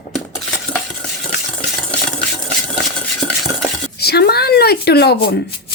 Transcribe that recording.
সামান্য একটু লবণ।